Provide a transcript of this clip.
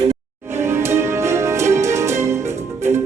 (no speech)